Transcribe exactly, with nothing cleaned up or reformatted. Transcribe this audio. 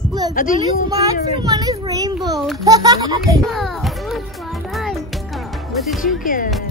Look, one is monster, one is rainbow. Oh, look what I got. What did you get?